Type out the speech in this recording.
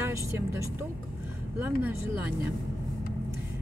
Всем дашь толк. Главное желание.